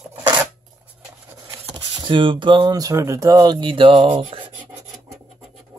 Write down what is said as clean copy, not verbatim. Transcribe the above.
Two bones for the doggy dog.